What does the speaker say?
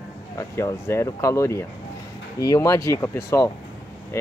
Aqui, ó, zero caloria. E uma dica, pessoal.